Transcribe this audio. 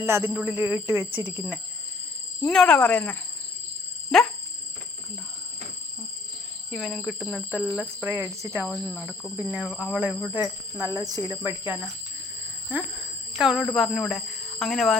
അതിന്റെ ഉള്ളിൽ ഇട്ട് വെച്ചിരിക്കുന്നത്. എന്നോടാ പറയുന്നത്. ഡാ കണ്ടോ, ഇവനും കിട്ടുന്നിടത്തെല്ലാം സ്പ്രേ അടിച്ചിട്ട് അവൻ നടക്കും. പിന്നെ അവളെവിടെ നല്ല ശീലം പഠിക്കാനാ? അവളോട് പറഞ്ഞൂടെ അങ്ങനെ?